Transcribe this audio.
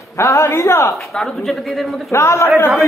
হ্যাঁ হ্যাঁ নিয়ে যা। আরো দু চারটে দিয়ে মধ্যে। না।